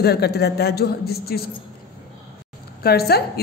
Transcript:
उधर करते रहता है, जो जिस चीज़ कर्सर।